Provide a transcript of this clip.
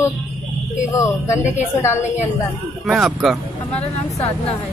कि वो गंदे केस में डाल देंगे अंदर। मैं आपका? हमारा नाम साधना है।